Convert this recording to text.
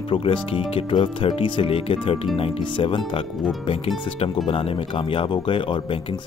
Progress की कि 1230 से लेकर 1397 तक वो बैंकिंग सिस्टम को बनाने में कामयाब हो गए और बैंकिंग।